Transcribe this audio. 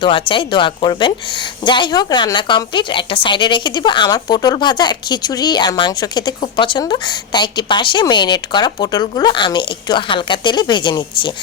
দোয়া চাই, দোয়া করবেন। যাই হোক, রান্না কমপ্লিট, একটা সাইডে রেখে দিব। আমার পটল ভাজা আর খিচুড়ি আর মাংস খেতে খুব পছন্দ, তাই একটি পাশে মেরিনেট করা পটলগুলো আমি একটু হালকা তেলে ভেজে নিচ্ছি।